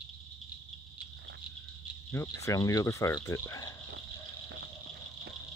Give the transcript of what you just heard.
Yep, found the other fire pit.